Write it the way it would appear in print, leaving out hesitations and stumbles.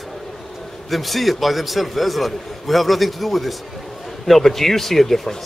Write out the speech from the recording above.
Them see it by themselves, the Israeli. We have nothing to do with this. No, but do you see a difference?